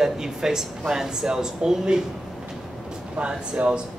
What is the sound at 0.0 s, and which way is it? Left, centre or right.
Speech, centre.